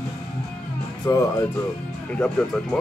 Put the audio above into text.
So, also, ich hab jetzt seit Morgen.